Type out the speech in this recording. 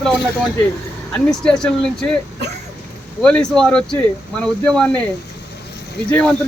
ఉన్నటువంటి అన్ని స్టేషన్ల నుంచి పోలీసు వారు వచ్చి మన ఉద్యమాన్ని విజయవంతం.